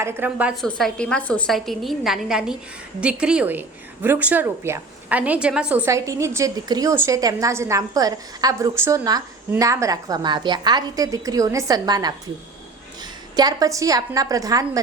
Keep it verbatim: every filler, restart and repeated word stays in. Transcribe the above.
કાર્યક્રમ બાદ સોસાયટીમાં સોસાયટીની નાની નાની દીકરીઓએ વૃક્ષો રોપ્યા અને જેમાં સોસાયટીની જે દીકરીઓ છે તેમના જ નામ પર આ વૃક્ષોના નામ રાખવામાં આવ્યા. આ રીતે દીકરીઓને સન્માન આપ્યું. ત્યાર પછી આપના પ્રધાનમંત્રી.